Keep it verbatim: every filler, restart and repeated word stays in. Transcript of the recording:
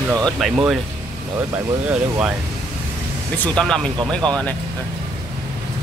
N X bảy mươi này, N X bảy mươi ở đây hoài. Mitsu tám lăm mình có mấy con anh em.